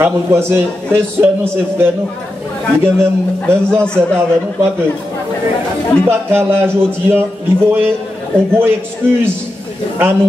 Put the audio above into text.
Moun kwè se sè nou, se frè nou. Li gen menm zansèt avè nou, kwake li pa ka la jodi an, li voye yon gwo ekskiz a nou.